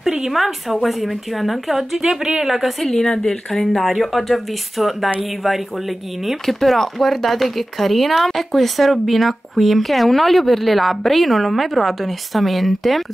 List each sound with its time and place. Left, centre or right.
0.3 s a woman's voice: centre
2.0 s a woman's voice: centre
2.4 s a woman's voice: centre
2.9 s a woman's voice: centre
6.4 s a woman's voice: centre